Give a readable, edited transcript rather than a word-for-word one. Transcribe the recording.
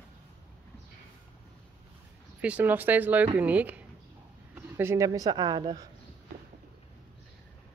Fynst him noch steeds leuk, Uniek? We zijn net mear sa aardich.